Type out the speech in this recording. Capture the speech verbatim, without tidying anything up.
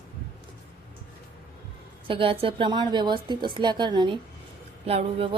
सगळ्याचं प्रमाण व्यवस्थित असल्याकारणाने लाडू व्यवस्थित.